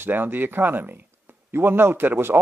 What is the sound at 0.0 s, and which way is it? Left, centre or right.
Speech, right.